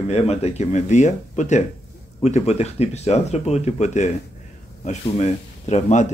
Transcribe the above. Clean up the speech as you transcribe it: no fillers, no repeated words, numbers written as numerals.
Με αίματα και με βία, ποτέ. Ούτε ποτέ χτύπησε άνθρωπο, ούτε ποτέ, ας πούμε, τραυμάτισε.